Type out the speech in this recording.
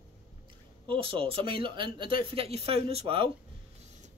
All sorts. I mean, look, and don't forget your phone as well.